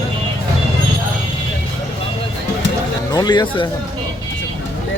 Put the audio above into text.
নলি আছে এখন?